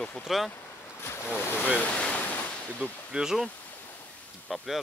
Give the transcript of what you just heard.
Утра. Вот, уже иду по пляжу.